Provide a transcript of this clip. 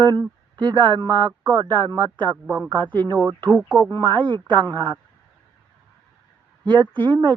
นที่ได้มาก็ได้มาจากบ่อนคาสิโนถูกกฎหมายอีกต่างหาก เฮียตีไม่